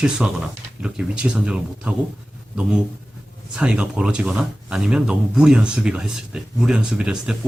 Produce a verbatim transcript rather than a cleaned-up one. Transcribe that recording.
실수하거나 이렇게 위치 선정을 못하고 너무 사이가 벌어지거나 아니면 너무 무리한 수비가 했을 때, 무리한 수비를 했을 때.